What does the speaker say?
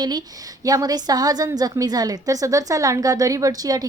केली. यामध्ये 6 जण जखमी झाले. तर सदरचा लांडगा दरीबडची या.